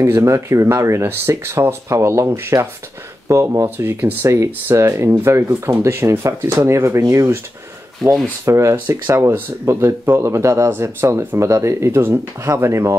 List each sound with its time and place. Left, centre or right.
0.0 s speech: right
3.7 s speech: right
8.5 s speech: right